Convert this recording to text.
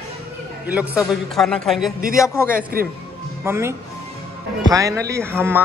ये लोग सब अभी खाना खाएंगे। दीदी आप खाओगे ice cream? Mummy? Finally.